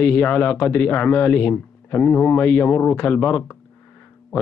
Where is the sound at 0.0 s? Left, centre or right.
Left.